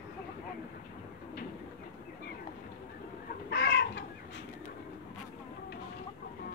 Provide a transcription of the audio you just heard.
(no speech)